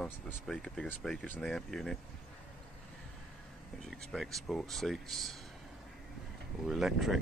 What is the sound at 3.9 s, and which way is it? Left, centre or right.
Speech, centre.